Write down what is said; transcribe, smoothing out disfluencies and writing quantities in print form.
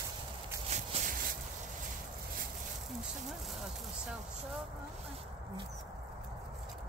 And some of those were self-sown, weren't they? Yes.